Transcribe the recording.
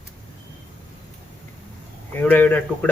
એવડા એવડા ટુકડા.